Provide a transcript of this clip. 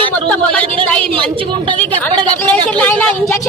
మొత్తం ముఖం కింద అయింది. మంచిగా ఉంటది. ఆయన ఇంజక్షన్.